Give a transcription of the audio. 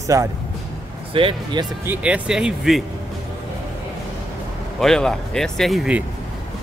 Certo? E essa aqui SRV. Olha lá, SRV.